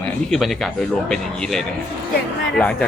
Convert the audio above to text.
นะนี่คือบรรยากาศโดยรวมเป็นอย่างนี้เลยนะฮะ เจ๋งมาก หลังจาก